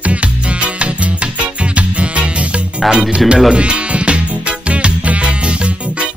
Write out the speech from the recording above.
I'm DJ Melody.